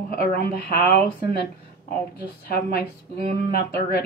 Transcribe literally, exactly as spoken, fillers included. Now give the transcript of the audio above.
around the house, and then I'll just have my spoon at the ready.